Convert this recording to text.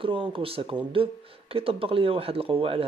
Micro-encoche 52 كيطبق ليا واحد القوة على.